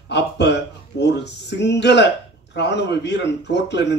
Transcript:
அப்ப ஒரு சிங்கள இராணுவ வீரன் ரோட்ல நின்று.